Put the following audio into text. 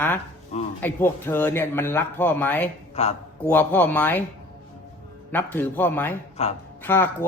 อืม ไอ้พวกเธอเนี่ยมันรักพ่อไหม ครับ กลัวพ่อไหม นับถือพ่อไหม ครับ ถ้ากลัว